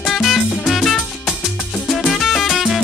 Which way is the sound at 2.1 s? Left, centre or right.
Centre.